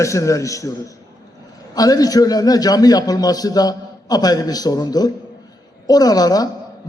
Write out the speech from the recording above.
Versinler istiyoruz. Alevi köylerine cami yapılması da apayrı bir sorundur. Oralara.